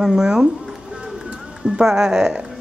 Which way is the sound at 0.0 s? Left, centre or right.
Centre.